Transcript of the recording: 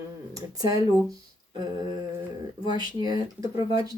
celu właśnie doprowadzić.